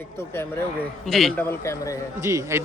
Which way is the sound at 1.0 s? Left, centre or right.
Centre.